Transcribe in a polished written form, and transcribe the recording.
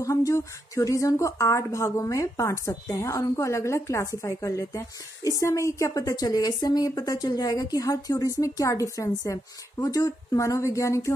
हम जो थ्योरीज है उनको 8 भागों में बांट सकते हैं और उनको अलग अलग क्लासीफाई कर लेते हैं। इससे हमें ये क्या पता चलेगा? इससे हमें ये पता चल जाएगा कि हर थ्योरीज में क्या डिफरेंस है। वो जो मनोवैज्ञानिक थे।